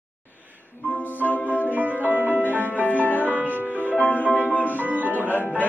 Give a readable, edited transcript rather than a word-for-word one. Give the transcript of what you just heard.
Nous sommes nés dans le même village, le même jour, dans la même.